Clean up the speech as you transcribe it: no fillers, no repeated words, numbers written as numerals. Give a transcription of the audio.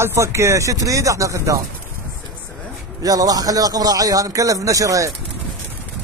الفك شو تريد إحنا خدام. يلا راح اخلي رقم راعيها، أنا مكلف بنشرها.